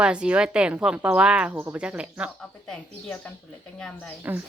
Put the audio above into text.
ว่าสิไว้แต่งพร้อมปะว่าโหก็บ่จักแหละเนาะ เอาไปแต่งปีเดียวกันพุ่นแหละจังยามใด อืม